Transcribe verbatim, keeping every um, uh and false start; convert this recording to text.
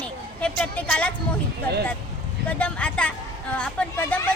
हे प्रत्येकालाच मोहित करतात. कदम आता अ, आपण कदंब.